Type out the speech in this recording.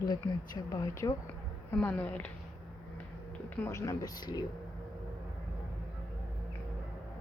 Облетниця багатьох Еммануель. Тут можна без слів.